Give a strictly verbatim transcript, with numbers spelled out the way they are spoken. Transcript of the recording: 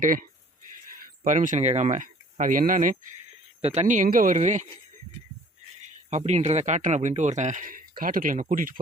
Permission கேட்காம அது என்னன்னு, இந்த தண்ணி எங்கே வருது அப்படின்றத காட்டணும் அப்படின்ட்டு ஒருத்தன் காட்டுக்குள்ளே என்னை கூட்டிகிட்டு.